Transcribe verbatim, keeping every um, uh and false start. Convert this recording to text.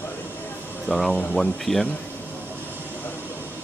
It's around one P M.